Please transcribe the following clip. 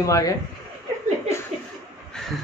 दिमाग है।